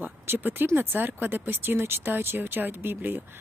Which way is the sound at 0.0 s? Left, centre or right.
Right.